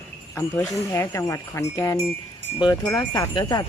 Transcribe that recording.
อำเภอชุมแพจังหวัดขอนแก่น เบอร์โทรศัพท์เด้อจ้ะ